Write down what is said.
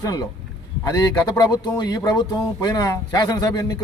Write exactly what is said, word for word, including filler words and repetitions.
రాష్ట్రంలో అది గత ప్రభుత్వం, ఈ ప్రభుత్వం, పోయిన శాసనసభ ఎన్నికలు.